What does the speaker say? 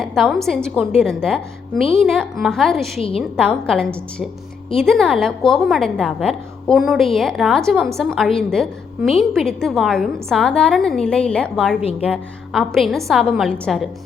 தவம் செஞ்சு கொண்டிருந்த மீன மகரிஷியின் தவம் கலைஞ்சிச்சு. இதனால கோபமடைந்த அவர், உன்னுடைய ராஜவம்சம் அழிந்து மீன் பிடித்து வாழும் சாதாரண நிலையில வாழ்வீங்க அப்படின்னு சாபம் அளிச்சார்.